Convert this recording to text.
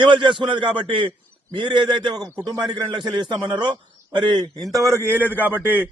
Renewal చేసుకున్నది కాబట్టి మీరు ఏదైతే ఒక కుటుంబానికి 2 లక్షలు ఇస్తామన్నారో మరి ఇంతవరకు వేయలేదు కాబట్టి.